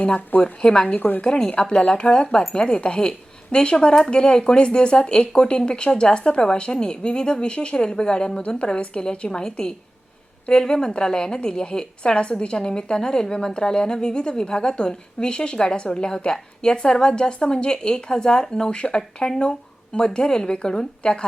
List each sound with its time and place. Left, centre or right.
0.4 s a woman's voice: left
0.9 s a woman's voice: left
1.2 s a woman's voice: left
8.9 s a woman's voice: centre